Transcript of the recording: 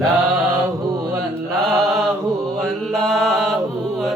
আল্লাহু আল্লাহু আল্লাহু।